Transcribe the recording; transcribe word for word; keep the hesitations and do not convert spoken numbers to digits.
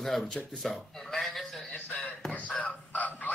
Having. Check this out. Man, it's a, it's a, it's a, a